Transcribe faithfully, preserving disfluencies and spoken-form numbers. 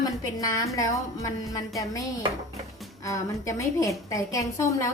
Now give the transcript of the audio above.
มันเป็นน้ำแล้วมันมันจะไม่ เอ่อมันจะไม่เผ็ดแต่แกงส้มแล้ว